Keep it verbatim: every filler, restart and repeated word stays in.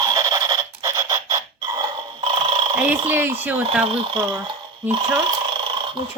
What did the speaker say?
А если еще вот та выпала? Ничего? Нічого.